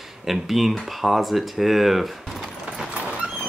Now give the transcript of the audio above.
And being positive.